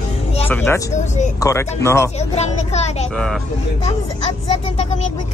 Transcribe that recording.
Co widać? Jest duży. Tam Korek, no. widać ogromny korek. Tak. Tam za tym taką jakby